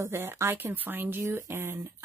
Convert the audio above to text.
that I can find you and